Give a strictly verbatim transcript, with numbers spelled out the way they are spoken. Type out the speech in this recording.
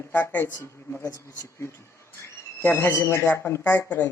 टाकायची ही मगजबीची प्युरी. त्या भाजीमध्ये आपण काय करायचं?